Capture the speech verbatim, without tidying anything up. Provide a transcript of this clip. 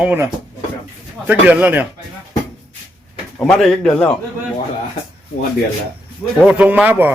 เอาน่ะ จักเดือนแล้วเนี่ย เอามาได้จักเดือนแล้ว บ่ละหัวเดือนละ โอ้ส่งมาบ่